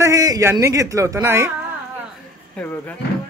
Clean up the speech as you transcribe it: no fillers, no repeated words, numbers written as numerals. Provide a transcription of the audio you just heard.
हे यांनी घेतलं होतं ना आई? हे बघा.